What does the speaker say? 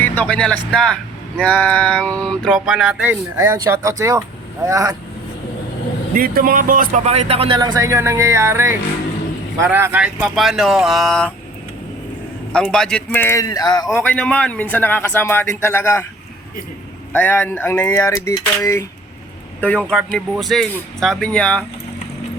Dito kinalas na ng tropa natin. Ayan, shout out sa'yo. Ayan. Dito mga boss, papakita ko na lang sa inyo ang nangyayari. Para kahit papano, ang budget meal, okay naman. Minsan nakakasama din talaga. Ayan, ang nangyayari dito eh, ito yung carb ni Busing. Sabi niya,